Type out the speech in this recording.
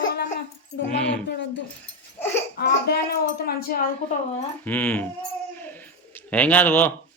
Polamma, దుమ్మలు కొట్టుడొద్దు. Half day అయినా పోతే మంచిగా చదువుకుంటావు కదా. ఏం కాదు, పో.